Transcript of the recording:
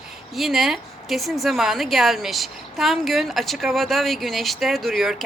Yine kesim zamanı gelmiş. Tam gün açık havada ve güneşte duruyor.